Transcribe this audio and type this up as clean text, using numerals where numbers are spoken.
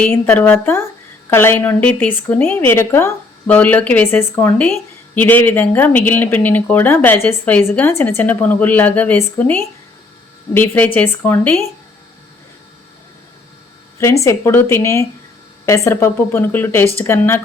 వేయిన తర్వాత కళాయి నుండి తీసుకుని వేరొక బౌల్లోకి వేసేసుకోండి. ఇదే విధంగా మిగిలిన పిండిని కూడా బ్యాచెస్ వైజ్గా చిన్న చిన్న పునుగుల్లాగా వేసుకుని డీప్ ఫ్రై చేసుకోండి. ఫ్రెండ్స్, ఎప్పుడూ తినే పెసరపప్పు పునుకులు టేస్ట్ కన్నా